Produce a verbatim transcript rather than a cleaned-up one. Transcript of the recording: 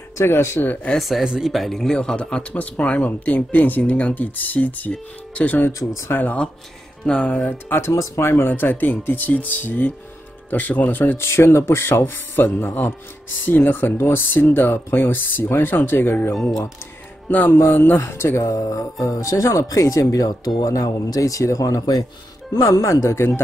这个是 S S 一百零六号的 Optimus Prime 电变形金刚第七集，这算是主菜了啊。那 Optimus Prime 呢，在电影第七集的时候呢，算是圈了不少粉了啊，吸引了很多新的朋友喜欢上这个人物啊。那么呢，这个呃身上的配件比较多，那我们这一期的话呢，会慢慢的跟大。